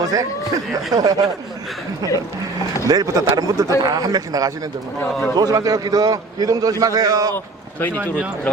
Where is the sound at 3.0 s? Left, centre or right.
Right.